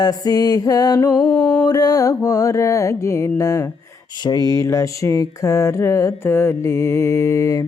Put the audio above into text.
ಸಿಂಹನೂರ ಹೊರಗಿನ ಶೈಲ ಶಿಖರದಲ್ಲಿ.